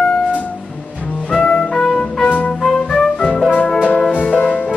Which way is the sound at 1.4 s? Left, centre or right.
Left.